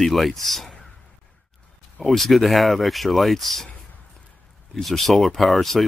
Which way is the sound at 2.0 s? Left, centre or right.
Centre.